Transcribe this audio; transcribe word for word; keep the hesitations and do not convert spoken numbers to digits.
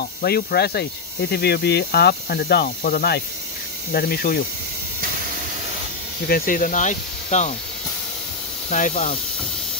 When you press it, it will be up and down for the knife. Let me show you. You can see the knife down, knife up.